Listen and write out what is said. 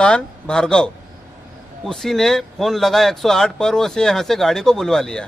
भार्गव, उसी ने फोन लगाया 108 पर, उसे यहाँ से गाड़ी को बुलवा लिया।